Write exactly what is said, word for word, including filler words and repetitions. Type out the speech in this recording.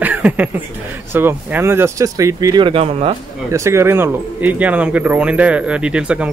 സുഖം. ഞാൻ just street video എടുക്കാൻ വന്നാ, ജസ്റ്റ് കയറിയെന്നുള്ളൂ. ഈക്കാണ് നമുക്ക് ഡ്രോണിന്റെ ഡീറ്റെയിൽസ് ഒക്കെ.